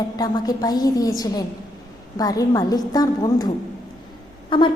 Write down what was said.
ফ্ল্যাটটা আমাকে পাইয়ে দিয়েছিলেন। বাড়ির মালিক তাঁর বন্ধু। আমার।